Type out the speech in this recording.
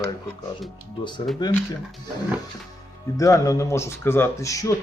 Як то кажуть, до серединки. Ідеально не можу сказати, що.